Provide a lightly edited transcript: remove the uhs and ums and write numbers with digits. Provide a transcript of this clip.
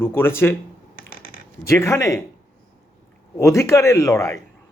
করেছে, যেখানে অধিকারের লড়াই।